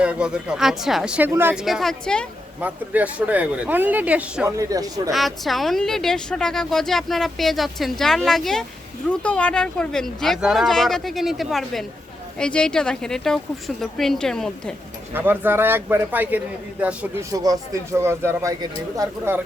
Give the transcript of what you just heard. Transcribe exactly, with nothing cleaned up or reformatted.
গজের কাপড়। আচ্ছা, সেগুলো আজকে থাকছে মাত্র দেড়শো টাকা করে। অনলি দেড়শো। অনলি দেড়শো টাকা। আচ্ছা, অনলি দেড়শো টাকা গজে আপনারা পেয়ে যাচ্ছেন। যার লাগে দ্রুত অর্ডার করবেন, যে কোনো আর যারা আবার- জায়গা থেকে নিতে পারবেন। এই যে এইটা দেখেন, এটাও খুব সুন্দর প্রিন্টের মধ্যে। আবার যারা একবারে পাইকারি নিবি, দেড়শো, দুইশো গজ, তিনশো গজ যারা পাইকারি নিবে, তারপরে আর।